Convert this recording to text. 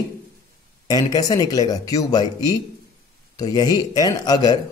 N कैसे निकलेगा? Q by E। तो यही N अगर